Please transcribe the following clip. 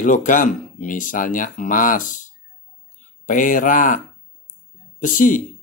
Logam, misalnya emas, perak, besi.